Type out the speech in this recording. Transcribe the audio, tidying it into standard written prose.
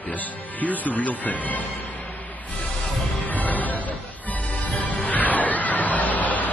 This, here's the real thing.